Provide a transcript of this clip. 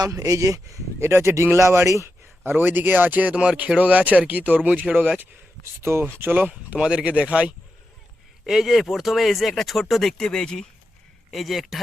এই যে এটা হচ্ছে ডিংলা বাড়ি, আর ওইদিকে আছে তোমার খেড়ো গাছ আর কি, তরমুজ খেড়ো গাছ। তো চলো তোমাদেরকে দেখাই। এই যে প্রথমে এসে একটা ছোট্ট দেখতে পেয়েছি, এই যে একটা।